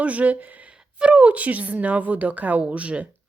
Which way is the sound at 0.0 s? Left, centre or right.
Right.